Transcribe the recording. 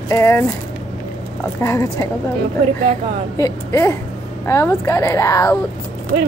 And okay, I got tangled up. I'm gonna put it back on. I almost got it out. Wait a